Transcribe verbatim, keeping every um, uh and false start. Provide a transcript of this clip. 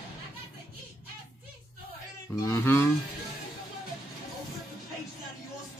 Mm-hmm.